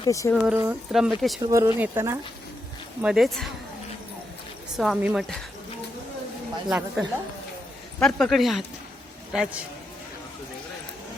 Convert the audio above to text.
त्र्यंबकेश्वरवरून येताना मध्येच स्वामी मठ लागतं. परत पकड हात राज.